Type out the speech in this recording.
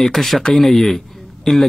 Ka shaqaynayay in la.